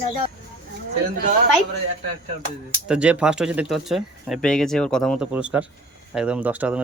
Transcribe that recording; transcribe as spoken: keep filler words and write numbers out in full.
তো যে ফার্স্ট হয়েছে দেখতে পাচ্ছ, এ পেয়ে গেছে ওর কথা মতো পুরস্কার, একদম দশ টাকা দামের।